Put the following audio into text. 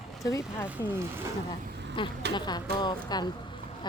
ทวิภาคีนะคะอ่ะนะคะก็การ